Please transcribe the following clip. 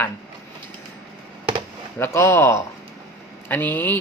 แล้วก็ อันนี้